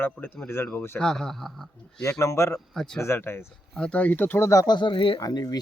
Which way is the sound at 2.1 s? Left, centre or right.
Left.